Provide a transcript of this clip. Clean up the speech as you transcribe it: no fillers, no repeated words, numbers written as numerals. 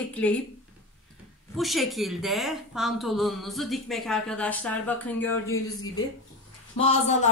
Ekleyip bu şekilde pantolonunuzu dikmek arkadaşlar. Bakın gördüğünüz gibi mağazalar.